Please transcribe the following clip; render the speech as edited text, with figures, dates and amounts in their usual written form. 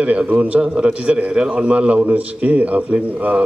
हेर्नुहुन्छ र टिजर हेरेर अनुमान लगाउनुहोस् कि फिल्म।